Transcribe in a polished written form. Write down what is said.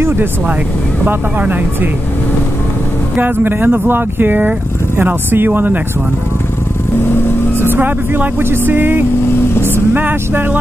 You dislike about the R9T? Guys, I'm gonna end the vlog here, and I'll see you on the next one. Subscribe if you like what you see. Smash that like.